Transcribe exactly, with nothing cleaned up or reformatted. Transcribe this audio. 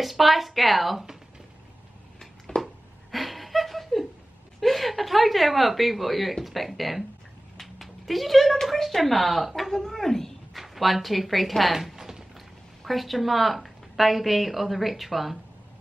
Spice Girl. I told you it won't be what you're expecting. Did you do another question mark? What the money? One, two, three, ten. Question mark, baby, or the rich one?